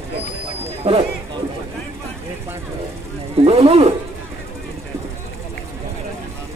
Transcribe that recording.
Golu.